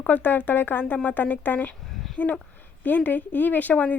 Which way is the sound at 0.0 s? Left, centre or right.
Left.